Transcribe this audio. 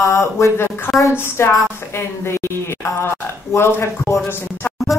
With the current staff in the world headquarters in Tampa.